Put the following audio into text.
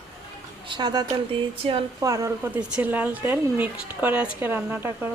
সাদা তেল দিয়েছি অল্প, আর অল্প দিচ্ছি লাল তেল, মিক্সড করে আজকে রান্নাটা করব।